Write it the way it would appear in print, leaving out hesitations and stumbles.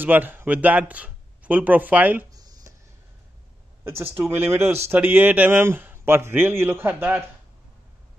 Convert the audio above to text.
But with that full profile, it's just 2 millimeters, 38 mm. But really look at that.